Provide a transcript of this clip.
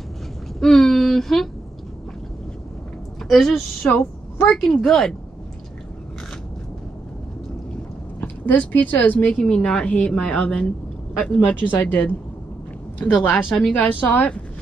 This is so freaking good. This pizza is making me not hate my oven as much as I did the last time you guys saw it.